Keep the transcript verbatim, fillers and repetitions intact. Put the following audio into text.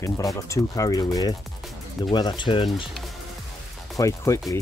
But I got too carried away. The weather turned quite quickly.